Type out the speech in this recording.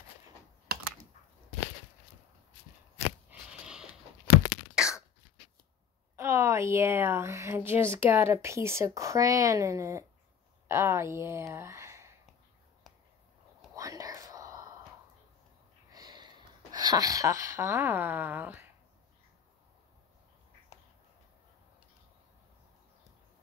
Oh yeah, I just got a piece of crayon in it. Oh yeah. Wonderful. Ha ha ha.